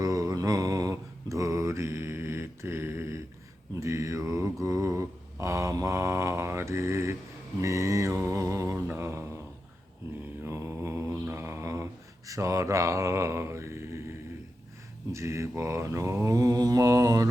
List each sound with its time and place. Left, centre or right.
0.0 s mantra: right
10.4 s mantra: right
15.1 s mantra: right